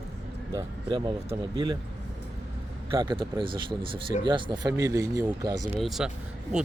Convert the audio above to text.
Да, прямо в автомобиле. Как это произошло, не совсем ясно. Фамилии не указываются.